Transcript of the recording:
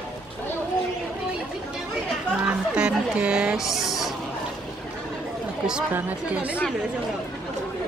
Manten, guys. Bagus banget, guys.